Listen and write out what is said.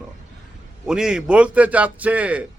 উনি বলতে চাচ্ছে।